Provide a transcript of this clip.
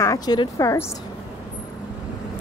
Hatchet at first.